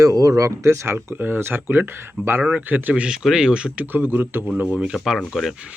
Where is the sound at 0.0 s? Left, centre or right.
Right.